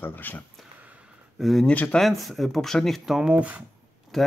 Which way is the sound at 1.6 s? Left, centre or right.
Centre.